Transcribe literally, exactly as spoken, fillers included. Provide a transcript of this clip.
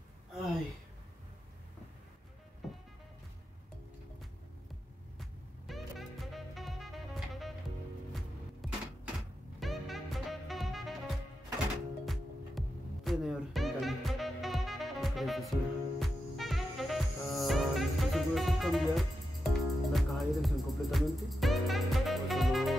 Ay. Tener el daño, lo que les decía. Uh, no estoy seguro si cambiar la caja de dirección completamente o solo.